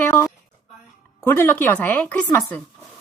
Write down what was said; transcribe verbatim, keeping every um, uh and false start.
골든럭키 여사의 크리스마스.